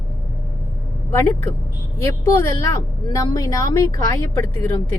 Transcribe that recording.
வணக்கம். எப்போதெல்லாம் நம்மை நாமே காயப்படுத்துகிறோம்.